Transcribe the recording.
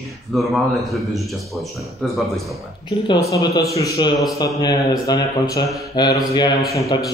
W normalne tryby życia społecznego. To jest bardzo istotne. Czyli te osoby też już ostatnie zdania kończę, rozwijają się także.